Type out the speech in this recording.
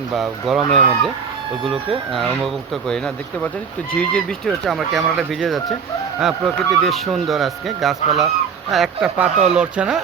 বা গরমের মধ্যে ওগুলোকে মুক্ত করি না। দেখতে পাচ্ছেন একটু ঝিরঝির বৃষ্টি হচ্ছে, আমার ক্যামেরাটা ভিজে যাচ্ছে। হ্যাঁ, প্রকৃতি বেশ সুন্দর আজকে, গাছপালা একটা পাতাও লড়ছে না।